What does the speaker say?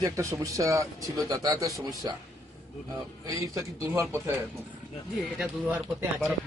যে একটা সমস্যা ছিল, যাতায়াতের সমস্যা, এইটা কি দূর হওয়ার পথে এখন? জি, এটা দূর হওয়ার পথে আছে।